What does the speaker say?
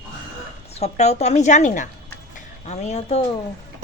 সবটাও তো আমি জানি না, আমিও তো।